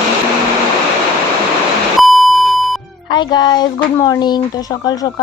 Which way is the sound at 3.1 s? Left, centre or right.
Centre.